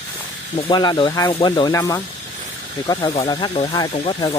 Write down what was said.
Một bên là đội 2, một bên đội 5 á. Thì có thể gọi là thác đội 2, cũng có thể gọi.